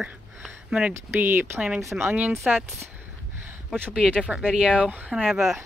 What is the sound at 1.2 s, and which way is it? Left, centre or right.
Speech, right.